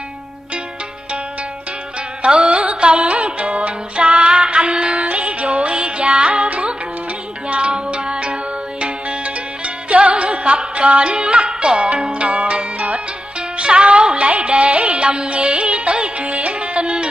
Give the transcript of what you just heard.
Từ công trường ra anh vội vã bước vào đời, chân khập khiễng mắt còn ngờ nghệch, sao lại để lòng nghĩ tới chuyện tình.